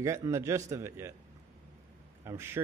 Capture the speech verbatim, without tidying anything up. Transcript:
Getting the gist of it yet? I'm sure.